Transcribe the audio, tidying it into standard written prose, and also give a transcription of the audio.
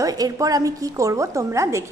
এরপর আমি কি করব তোমরা দেখে।